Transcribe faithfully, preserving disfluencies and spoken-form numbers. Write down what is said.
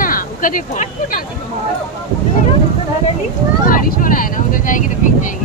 उसका देखो, बारिश हो रहा है ना, उधर जाएगी तो भीग जाएगी।